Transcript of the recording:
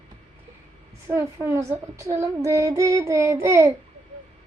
Sınıfımıza oturalım. Dı dı dı dı.